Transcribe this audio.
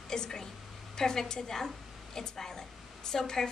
is green. Perfect to them, it's violet. So perfect.